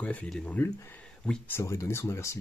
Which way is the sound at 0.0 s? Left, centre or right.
Centre.